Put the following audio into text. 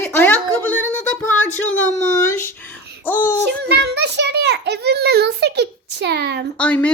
Ayakkabılarını da parçalamış. Of. Şimdi ben dışarıya evime nasıl gideceğim? Ay.